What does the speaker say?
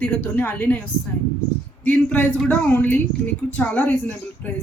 తీగతోని అల్లినవి వస్తాయి. దీని ప్రైస్ కూడా ఓన్లీ మీకు చాలా రీజనబుల్ ప్రైస్.